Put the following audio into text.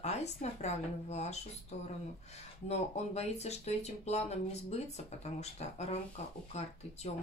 Аист направлен в вашу сторону, но он боится, что этим планом не сбыться, потому что рамка у карты темная.